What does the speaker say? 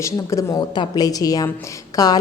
നമുക്കിത് മുഖത്ത് അപ്ലൈ ചെയ്യാം.